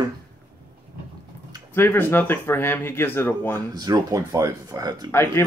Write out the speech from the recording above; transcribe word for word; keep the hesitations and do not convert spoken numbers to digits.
Flavor's nothing for him. He gives it a one. zero point five if I had to. I give.